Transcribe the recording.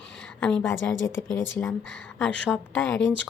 আমি বাজার যেতে পেরেছিলাম। আর সবটা অ্যারেঞ্জ।